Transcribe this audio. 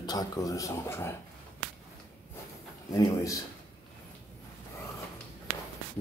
Tacos or something. Anyways.